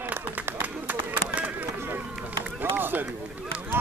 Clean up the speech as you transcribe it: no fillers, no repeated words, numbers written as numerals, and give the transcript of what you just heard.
Strzelił w ogóle.